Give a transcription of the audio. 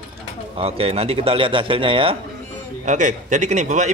Oke, nanti kita lihat hasilnya ya. Oke, jadi gini Bapak.